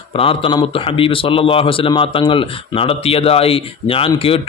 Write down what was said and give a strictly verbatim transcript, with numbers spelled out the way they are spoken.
പ്രാർത്ഥന മുത്തു ഹബീബ് സല്ലല്ലാഹു അലൈഹി വസല്ലമ തങ്ങൾ നടത്തിയതായി ഞാൻ കേട്ടു.